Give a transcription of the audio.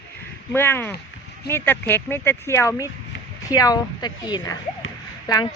เมืองมีแต่เทคมีแต่เที่ยวมีเที่ยวตะกี้นะ หลัง